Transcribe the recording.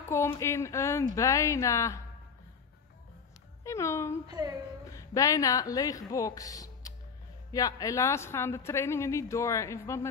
Welkom in een bijna... Hey man. Hallo. Bijna lege box. Ja, helaas gaan de trainingen niet door in verband met